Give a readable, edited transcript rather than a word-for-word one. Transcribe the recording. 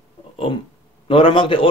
Några magde.